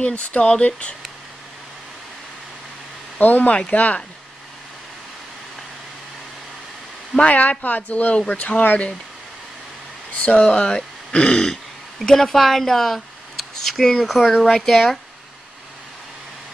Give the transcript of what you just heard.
Installed it. Oh my god. My iPod's a little retarded. So, you're gonna find a screen recorder right there.